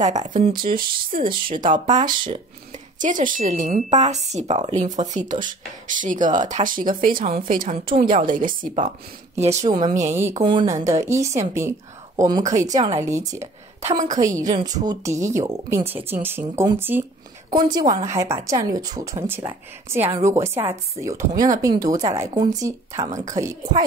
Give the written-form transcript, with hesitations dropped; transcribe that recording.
在40%到80%。接着是淋巴细胞（lymphocytes），它是一个非常非常重要的一个细胞，也是我们免疫功能的一线兵。我们可以这样来理解，它们可以认出敌友，并且进行攻击。攻击完了还把战略储存起来，这样如果下次有同样的病毒再来攻击，他们可以快。